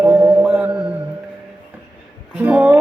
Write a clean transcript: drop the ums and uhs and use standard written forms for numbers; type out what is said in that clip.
คงมั่น